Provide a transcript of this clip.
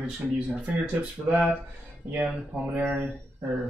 We're just going to be using our fingertips for that. Again, pulmonary or